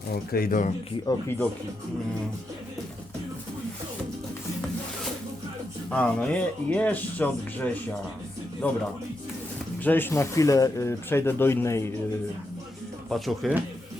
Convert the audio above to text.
Okej, doki, okidoki. A, no jeszcze od Grzesia. Dobra. Grześ, na chwilę przejdę do innej paczuchy.